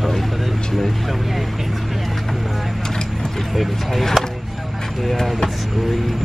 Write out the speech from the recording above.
Actually. The table here, the screen.